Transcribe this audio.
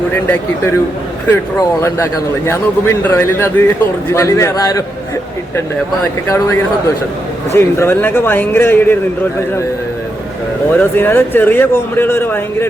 കൂടി ഉണ്ടാക്കിയിട്ടൊരു ട്രോൾ ഉണ്ടാക്കാന്നുള്ളത്. ഞാൻ നോക്കുമ്പോ ഇന്റർവെല്ലിന് അത് ഒറിജിനലി വേറെ ആരോ ഇട്ടുണ്ട്. അപ്പൊ അതൊക്കെ കാണുമ്പോൾ ഭയങ്കര സന്തോഷം. പക്ഷെ ഇന്റർവെല്ലിനൊക്കെ ഭയങ്കര കൈയടിയായിരുന്നു. ഇന്റർവെൽ ഓരോ സീനാലും ചെറിയ കോമഡികൾ വരെ ഭയങ്കര.